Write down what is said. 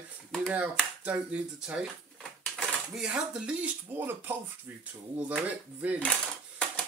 You now don't need the tape. We have the least worn upholstery tool, although it really